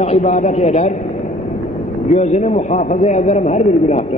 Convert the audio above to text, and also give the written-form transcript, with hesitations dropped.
İbadet eder, gözünü muhafaza ederim her bir günahtan.